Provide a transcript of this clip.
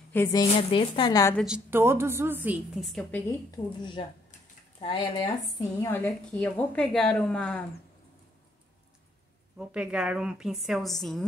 Resenha detalhada de todos os itens, que eu peguei tudo já, tá? Ela é assim, olha aqui, eu vou pegar um pincelzinho.